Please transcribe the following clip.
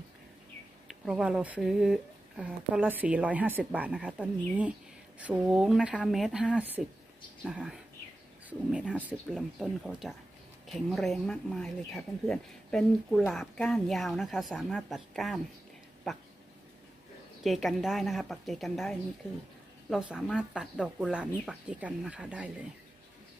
เพราะว่าเราซื้อ ต้นละ450 บาทนะคะต้นนี้สูงนะคะ1.50 เมตรนะคะ สูง1.50 เมตรลำต้นเขาจะแข็งแรงมากมายเลยค่ะเพื่อนๆเป็นกุหลาบก้านยาวนะคะสามารถตัดก้าน ปัก เจกันได้นะคะปักเจกันได้นี่คือเราสามารถตัดดอกกุหลาบนี้ปักเจกันนะคะได้เลย